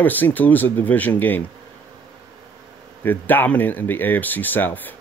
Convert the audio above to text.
Never seem to lose a division game. They're dominant in the AFC South.